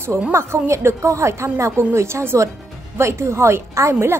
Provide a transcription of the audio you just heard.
Xuống mà không nhận được câu hỏi thăm nào của người cha ruột. Vậy thử hỏi ai mới là